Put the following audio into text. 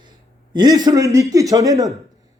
예수를 믿기 전에는